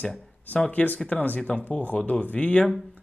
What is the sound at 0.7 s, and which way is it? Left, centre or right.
Speech, left.